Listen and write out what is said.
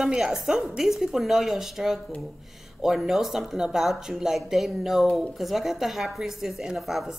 Some of y'all, these people know your struggle or know something about you. Like they know, because I got the High Priestess and the Five of